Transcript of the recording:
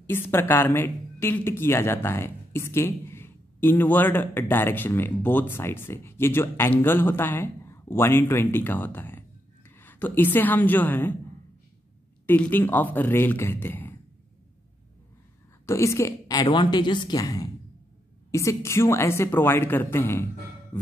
इस प्रकार में टिल्ट किया जाता है इसके इनवर्ड डायरेक्शन में बोथ साइड से। ये जो एंगल होता है 1 in 20 का होता है। तो इसे हम जो है tilting of rail कहते हैं। तो इसके एडवांटेजेस क्या हैं, इसे क्यों ऐसे प्रोवाइड करते हैं?